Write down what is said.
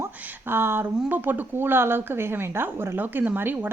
ரொம்ப போட்டு கூலாக அளவுக்கு வேக வேண்டாம். ஓரளவுக்கு இந்த மாதிரி.